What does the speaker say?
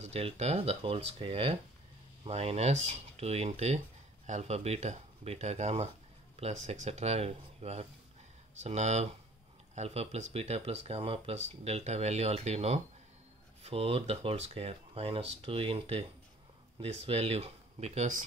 Delta the whole square minus 2 into alpha beta beta gamma plus etc. You have. So now alpha plus beta plus gamma plus delta value already know, 4 the whole square minus 2 into this value, because.